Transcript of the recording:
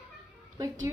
Like, do you